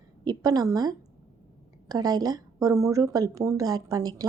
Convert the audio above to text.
இப்போ நம்ம கடாயில் ஒரு முழு பல் பூண்டு ஆட் பண்ணிக்கலாம்.